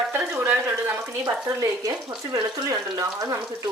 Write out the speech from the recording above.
Butter ചൂടായിട്ടുണ്ട്. നമുക്കിനി ബട്ടറിലേക്ക് കുറച്ച് വെളുത്തുള്ളി ഉണ്ടല്ലോ, അത് നമുക്ക് ഇട്ട്.